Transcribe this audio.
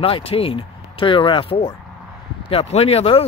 19 Toyota RAV4. Got plenty of those.